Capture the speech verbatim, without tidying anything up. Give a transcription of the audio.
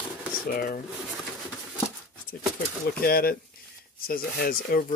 So let's take a quick look at it. It says it has over